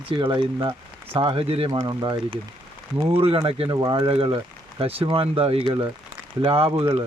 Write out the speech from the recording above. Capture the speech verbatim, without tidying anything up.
കളയുന്ന സാഹചര്യമാണ് ഉണ്ടായിരിക്കുന്നത്. നൂറുകണക്കിന് വാഴകൾ, കശുമാൻ തൈകൾ, പ്ലാവുകൾ.